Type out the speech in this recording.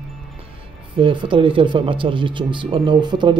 في الفترة اللي كان فيها مع الترجي التونسي، وانه الفترة.